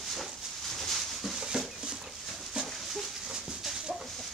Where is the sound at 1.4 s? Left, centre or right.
Centre.